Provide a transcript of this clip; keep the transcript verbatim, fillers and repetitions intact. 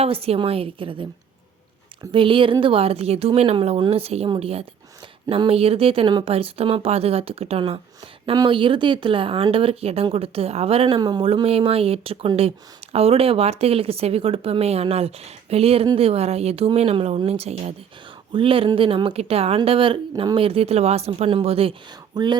அவசியமாக இருக்கிறது. வெளியிருந்து வாரது எதுவுமே நம்மளை ஒன்றும் செய்ய முடியாது. நம்ம இருதயத்தை நம்ம பரிசுத்தமாக பாதுகாத்துக்கிட்டோன்னா, நம்ம இருதயத்தில் ஆண்டவருக்கு இடம் கொடுத்து அவரை நம்ம முழுமையாக ஏற்றுக்கொண்டு அவருடைய வார்த்தைகளுக்கு செவி கொடுப்போமே ஆனால் வெளியிருந்து வர எதுவுமே நம்மளை ஒன்றும் செய்யாது. உள்ளேருந்து நம்மக்கிட்ட ஆண்டவர் நம்ம இருதயத்தில் வாசம் பண்ணும்போது உள்ளே.